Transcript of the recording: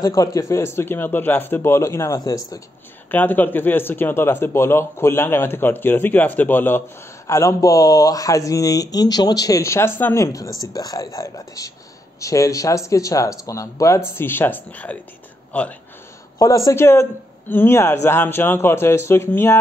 کارت گرافیک stock مقدار رفته بالا، این هم stock. قیمت کارت گرافیک stock مقدار رفته بالا، کلا قیمت کارت گرافیک رفته بالا. الان با هزینه این شما 40 60 هم نمی‌تونستید بخرید حقیقتش. 40 60 که چه عرض کنم، باید 30 60 میخریدید. آره، خلاصه که میارزه، همچنان کارت stock.